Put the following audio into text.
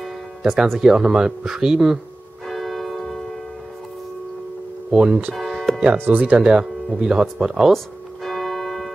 Das Ganze hier auch nochmal beschrieben. Und ja, so sieht dann der mobile Hotspot aus.